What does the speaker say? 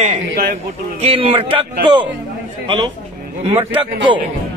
कि मृतक को।